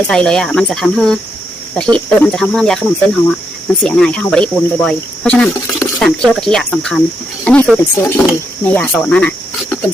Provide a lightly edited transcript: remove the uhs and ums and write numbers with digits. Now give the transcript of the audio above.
ใส่เลยอะ มันจะทำหื้อน้ำยาขนมเส้นเฮาอะ มันเสียง่าย ถ้าเฮาบ่ได้อุ่นบ่อยๆ เพราะฉะนั้นก๋านเคี่ยวกะทิอะสำคัญ อันนี้คือเป๋นสูตรตี้แม่ย่าสอนมานะ เปิ้น